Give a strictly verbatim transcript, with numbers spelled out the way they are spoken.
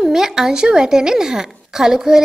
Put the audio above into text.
මේ අංශු වැටෙන්නේ නැහැ. කළු කුහර.